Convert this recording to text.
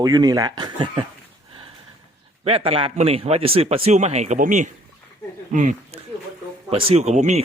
อยู่นี่แหละ แวะตลาดมื้อนี้ว่าจะซื้อปลาซิวมาให้กับบ่มี ปลาซิวกับบ่มี